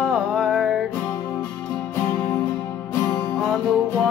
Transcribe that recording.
On the